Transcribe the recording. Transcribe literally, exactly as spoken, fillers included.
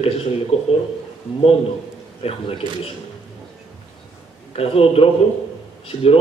Στον ελληνικό χώρο, μόνο έχουμε να κερδίσουμε. Κατά αυτόν τον τρόπο, συμπληρώνουμε.